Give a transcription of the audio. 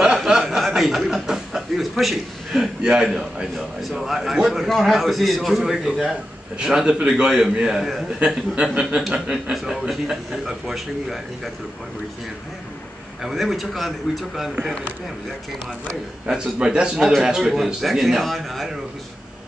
I mean, he was pushy. Yeah, I know, I know, I know. So I You don't have to be a Jew to be that. Shanda for the Goyim, yeah. So he unfortunately, he got to the point where he can't handle it. And then we took on the family to family. That came on later. That's right. That's another That's a good one. aspect of this. Yeah, That came on, I don't know if it was.